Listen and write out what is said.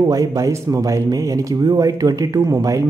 Y22 mobile में, यानी कि Vivo Y22 mobile.